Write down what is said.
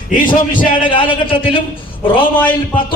ഈശോ മിശിഹായുടെ കാലഘട്ടത്തിലും റോമായിൽ.